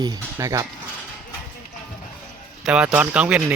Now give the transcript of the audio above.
นะครับ แต่ว่าตอนกลางเว็น